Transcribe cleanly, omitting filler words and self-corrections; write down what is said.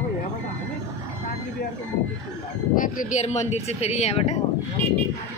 काँक्रे बिहार मन्दिर चाहिँ फेरि यहाँबाट।